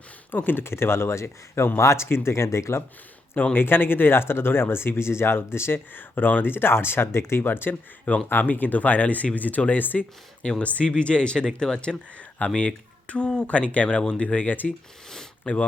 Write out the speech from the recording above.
ও কিন্তু খেতে ভালোবাসে। এবং মাছ কিন্তু এখানে দেখলাম। এবং এখানে কিন্তু এই রাস্তাটা ধরে আমরা সি বিচে যাওয়ার উদ্দেশ্যে রওনা দিচ্ছি। এটা আরশাদ দেখতেই পাচ্ছেন। এবং আমি কিন্তু ফাইনালি সি বিচে চলে এসেছি। এবং সি বিচে এসে দেখতে পাচ্ছেন আমি একটুখানি ক্যামেরাবন্দি হয়ে গেছি। এবং।